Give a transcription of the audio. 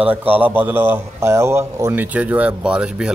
काला बादल आया हुआ और नीचे जो है बारिश भी।